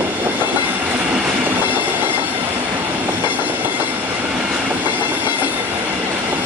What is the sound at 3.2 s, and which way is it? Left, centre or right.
Train, right.